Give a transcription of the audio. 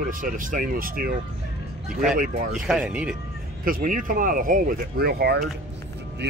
Put a set of stainless steel wheelie bars. You kind of need it. Because when you come out of the hole with it real hard, you